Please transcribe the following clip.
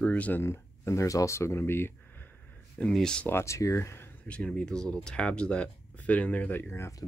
Screws in, and there's also going to be in these slots here, there's going to be those little tabs that fit in there that you're going to have to